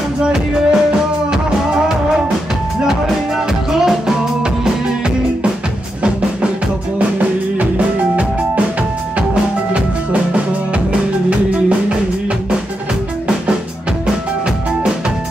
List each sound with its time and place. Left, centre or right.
0.2 s music: centre
3.8 s music: centre
7.0 s music: right
10.9 s music: right